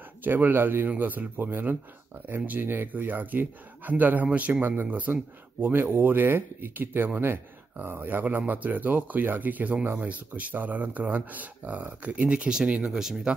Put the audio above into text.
잽을 날리는 것을 보면은 Amgen의 그 약이 한 달에 한 번씩 맞는 것은 몸에 오래 있기 때문에 약을 안 맞더라도 그 약이 계속 남아 있을 것이다 라는 그러한 그 indication이 있는 것입니다.